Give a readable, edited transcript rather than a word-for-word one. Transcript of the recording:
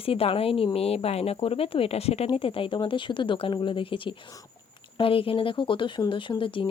বেশি দাঁড়ায়নি, মেয়ে বায়না করবে তো এটা সেটা নিতে, তাই তোমাদের শুধু দোকানগুলো দেখেছি। আর এখানে দেখো কত সুন্দর সুন্দর জিনিস।